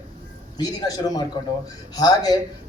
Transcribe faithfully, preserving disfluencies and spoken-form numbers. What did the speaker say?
ಈ ದಿನ ಶುರು ಮಾಡಿಕೊಂಡು ಹಾಗೆ.